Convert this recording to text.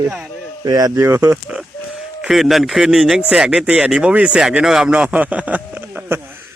แม่นอยู่ คืนนั้นคืนนี้ยังแสกได้ติ อันนี้บ่มีแสกเลยเนาะครับเนาะ